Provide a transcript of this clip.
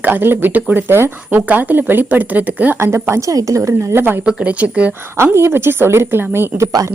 காதல விட்டு கொடுத்த உன் காதல வெளிப்படுத்துறதுக்கு அந்த பஞ்சாயத்துல ஒரு நல்ல வாய்ப்பு கிடைச்சிருக்கு, அங்கேயே வச்சு சொல்லிருக்கலாமே. இங்க பாருங்க.